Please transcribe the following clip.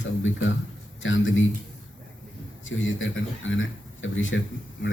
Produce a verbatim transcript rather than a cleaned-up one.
സൗബിക്ക, ചാന്ദിനി, ശിവജിത്തേട്ടൻ, അങ്ങനെ ശബരീഷേട്ടൻ, നമ്മുടെ.